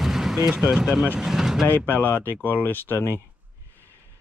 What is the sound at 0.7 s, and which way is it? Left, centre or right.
Speech, centre.